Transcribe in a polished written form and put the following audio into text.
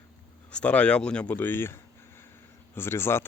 Стара яблуня, буду її зрізати.